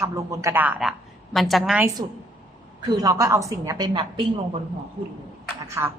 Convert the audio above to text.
ำลงบนกระดาษอะมันจะง่ายสุด คือเราก็เอาสิ่งนี้ไป mapping ลงบนหัวหุ่นเลยนะคะ